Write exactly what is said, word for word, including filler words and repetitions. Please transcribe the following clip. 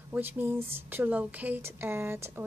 Which means to locate at or.